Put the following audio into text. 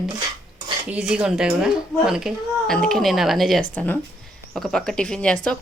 ఈజీగా ఉంటాయి కదా మనకి, అందుకే నేను అలానే చేస్తాను. ఒక పక్క టిఫిన్ చేస్తే ఒక